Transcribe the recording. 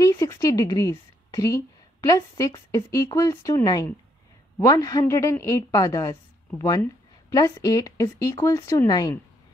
360 degrees, 3 plus 6 is equals to 9. 108 padas, 1 plus 8 is equals to 9.